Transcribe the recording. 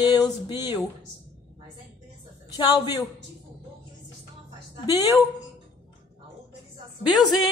Deus, Bill. Tchau, Bill. Bill? Billzinho.